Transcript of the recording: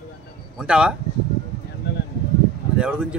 ఉంటావా? మరి ఎవరి గురించి?